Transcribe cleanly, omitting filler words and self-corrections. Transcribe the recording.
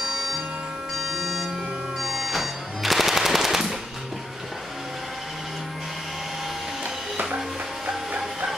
(no speech)